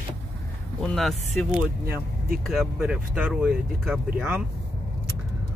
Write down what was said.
У нас сегодня декабрь, 2 декабря.